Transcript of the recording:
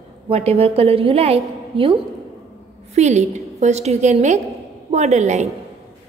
Whatever color you like, you fill it. First you can make border line.